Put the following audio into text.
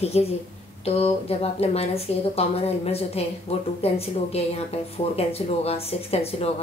ठीक है जी। तो जब आपने माइनस किए तो कॉमन एलिमेंट्स जो थे वो 2 कैंसिल हो गया, यहाँ पे 4 कैंसिल होगा, 6 कैंसिल होगा।